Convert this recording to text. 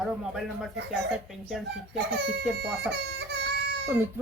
મારો mobile number છે 6395877065. તો મિત્રો.